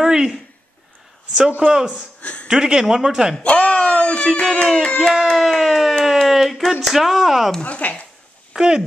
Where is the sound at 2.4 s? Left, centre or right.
Centre.